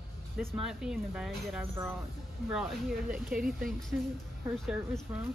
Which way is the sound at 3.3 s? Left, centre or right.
Centre.